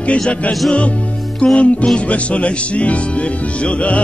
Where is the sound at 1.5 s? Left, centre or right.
Left.